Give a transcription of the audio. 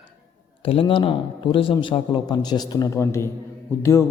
Telangana tourism శాఖలో పనిచేస్తున్నటువంటి ఉద్యోగులు.